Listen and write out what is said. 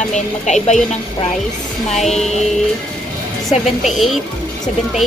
Namin, magkaiba yun ng price. May 78, 78.